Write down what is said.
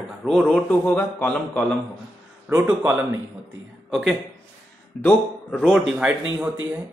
रो रो to होगा, column column होगा, रो two column नहीं होती है। ओके, दो रो डिवाइड नहीं होती है।